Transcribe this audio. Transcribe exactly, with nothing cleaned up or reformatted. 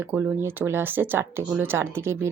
কুলো নিয়ে চলে আসছে, চারটেগুলো চারদিকে।